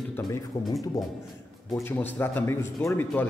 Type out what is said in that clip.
Também ficou muito bom. Vou te mostrar também os dormitórios.